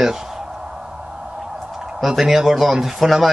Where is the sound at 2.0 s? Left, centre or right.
Centre.